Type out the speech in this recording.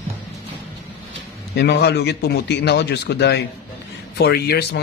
Yan mga kalugit, pumuti na oh, Diyos ko day. 4 years mga.